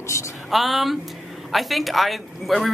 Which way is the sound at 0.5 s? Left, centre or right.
Centre.